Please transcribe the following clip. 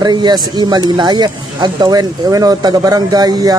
Reyes y Malinay, agtawen wenno taga-Barangay